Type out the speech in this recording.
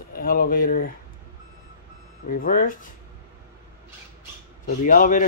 Elevator reversed. So the elevator